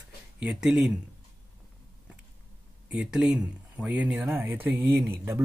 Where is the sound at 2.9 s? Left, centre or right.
Centre.